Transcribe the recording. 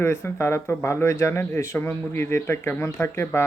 রয়েছেন তারা তো ভালোই জানেন এই সময় মুরগির রেটটা কেমন থাকে বা।